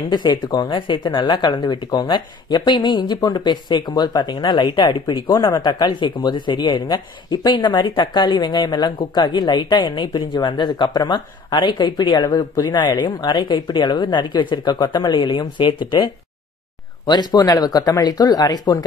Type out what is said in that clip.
2 சேர்த்துக்கோங்க. சேர்த்து நல்லா கலந்து விட்டுக்கோங்க. எப்பயுமே இஞ்சி பூண்டு பேஸ்ட் சேர்க்கும்போது பார்த்தீங்கன்னா லைட்டாக அடிப்பிடிக்கும். நம்ம தக்காளி சேர்க்கும்போது சரியாயிருங்க. இப்போ இந்த மாதிரி தக்காளி வெங்காயம் எல்லாம் குக் ஆகி லைட்டாக எண்ணெய் பிரிஞ்சு வந்ததுக்கு அப்புறமா அரை கைப்பிடி அளவு புதினா இலையும் அரை கைப்பிடி அளவு நறுக்கி வச்சிருக்க கொத்தமல்லி இலையும் சேர்த்துட்டு 1 ஸ்பூன் அளவு கொத்தமல்லி தூள், அரை ஸ்பூன்.